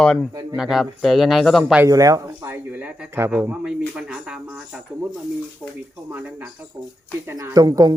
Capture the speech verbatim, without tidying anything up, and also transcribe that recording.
อนนะครับ แต่ยังไงก็ต้องไปอยู่แล้ว ต้องไปอยู่แล้วถ้า ครับผม หากว่าไม่มีปัญหาตามมาแต่สมมติว่ามีโควิดเข้ามาหนักๆก็คงพิจารณา ตรงกง